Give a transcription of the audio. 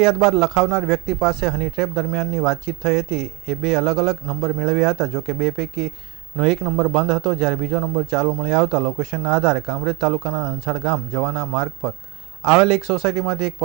ફરિયાદ બાદ લખાવનાર વ્યક્તિ પાસે હની ટ્રેપ દરમિયાનની વાતચીત થઈ હતી. એ બે અલગ અલગ નંબર મેળવ્યા હતા. જોકે બે પૈકીનો એક નંબર બંધ હતો, જ્યારે બીજો નંબર ચાલુ મળી આવતા લોકેશનના આધારે કામરેજ તાલુકાના નનસાડ ગામ જવાના માર્ગ પર આવેલ એક સોસાયટીમાંથી એક